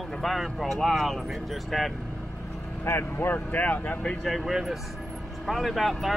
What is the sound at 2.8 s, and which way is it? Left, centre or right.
Speech, left.